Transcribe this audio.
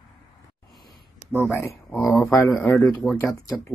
Bon ben, on va faire le 1, 2, 3, 4, 4, 3.